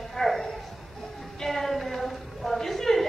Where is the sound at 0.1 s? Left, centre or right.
Centre.